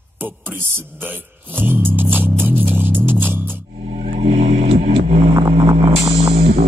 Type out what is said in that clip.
Поприседай.